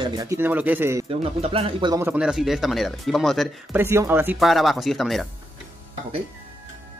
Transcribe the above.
Mira, aquí tenemos lo que es, tenemos una punta plana y pues vamos a poner así de esta manera, ¿ves? Y vamos a hacer presión ahora sí para abajo, así de esta manera. ¿Ok?